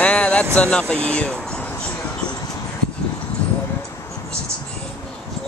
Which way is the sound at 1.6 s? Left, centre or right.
Left.